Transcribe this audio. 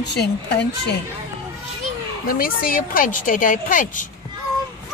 Punching, punching. Let me see you punch, Day Day. Punch.